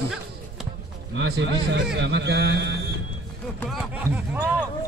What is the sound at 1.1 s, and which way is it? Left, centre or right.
A man's voice, right.